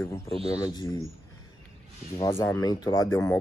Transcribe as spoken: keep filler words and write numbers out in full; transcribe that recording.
Teve um problema de, de vazamento lá, deu mó